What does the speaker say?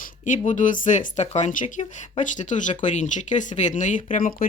І буду з стаканчиків, бачите, тут вже корінчики, ось видно їх прямо.